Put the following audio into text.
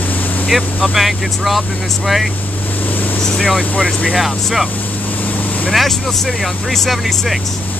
If a bank gets robbed in this way, this is the only footage we have. So, the National City on 376.